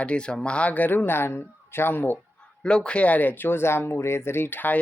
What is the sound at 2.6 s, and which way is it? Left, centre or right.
Speech, centre.